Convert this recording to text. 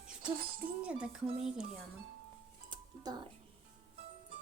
Tavuk deyince de komiğe geliyor ama. Doğru.